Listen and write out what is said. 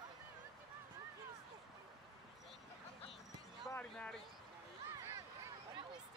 Body, Maddie.